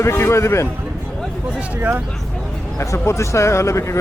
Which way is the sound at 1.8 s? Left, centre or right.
Right.